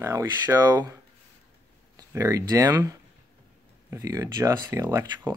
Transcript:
Now we show it's very dim. If you adjust the electrical